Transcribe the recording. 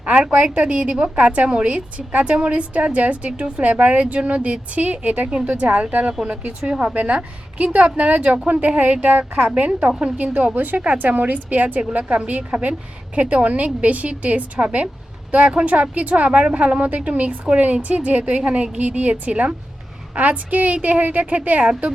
আর কয়েকটা দিয়ে দিব কাঁচামরিচ। কাঁচামরিচটা জাস্ট একটু ফ্লেভারের জন্য দিচ্ছি, এটা কিন্তু ঝাল টাল কোনো কিছুই হবে না। কিন্তু আপনারা যখন তেহারিটা খাবেন তখন কিন্তু অবশ্যই কাঁচামরিচ, পেঁয়াজ এগুলো কামড়িয়ে খাবেন, খেতে অনেক বেশি টেস্ট হবে। তো এখন সব কিছু আবার ভালো মতো একটু মিক্স করে নিচ্ছি, যেহেতু এখানে ঘি দিয়েছিলাম। আজকে এই তেহারিটা খেতে এত